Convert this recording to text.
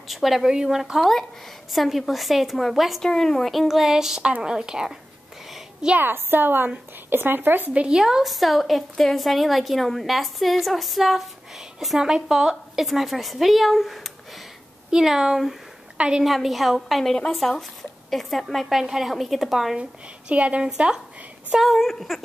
Whatever you want to call it. Some people say it's more Western, more English. I don't really care. Yeah, so it's my first video, so if there's any, like, you know, messes or stuff, it's not my fault. It's my first video. You know, I didn't have any help. I made it myself, except my friend kind of helped me get the barn together and stuff. So,